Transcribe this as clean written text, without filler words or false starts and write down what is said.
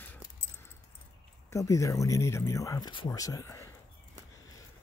They'll be there when you need them. You don't have to force it.